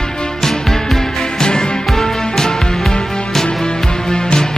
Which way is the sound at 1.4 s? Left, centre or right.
Left.